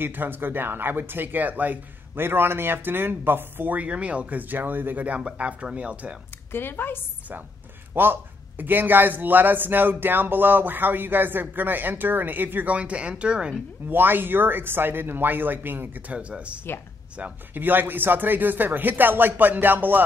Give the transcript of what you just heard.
Ketones go down. I would take it like later on in the afternoon before your meal, because generally they go down after a meal too. Good advice. So, well, again, guys, let us know down below how you guys are going to enter and if you're going to enter and why you're excited and why you like being in ketosis. Yeah. So if you like what you saw today, do us a favor. Hit that like button down below.